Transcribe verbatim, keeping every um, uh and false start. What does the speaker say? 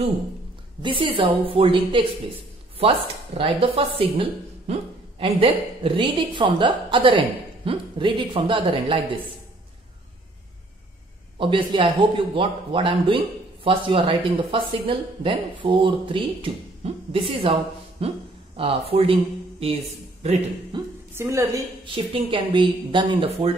two. This is how folding takes place. First, write the first signal hmm, and then read it from the other end. Hmm, read it from the other end like this. Obviously, I hope you got what I am doing. First, you are writing the first signal, then four, three, two. Hmm? This is how hmm, uh, folding is written. Hmm? Similarly, shifting can be done in the fold.